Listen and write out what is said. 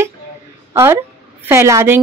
और फैला देंगे।